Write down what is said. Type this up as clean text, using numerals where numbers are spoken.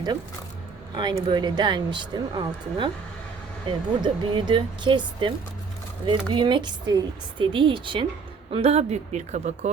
Aynı böyle delmiştim altını. Burada büyüdü. Kestim ve büyümek istediği için onu daha büyük bir kaba koydum.